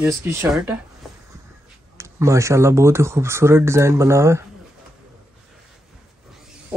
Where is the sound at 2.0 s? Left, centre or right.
Centre.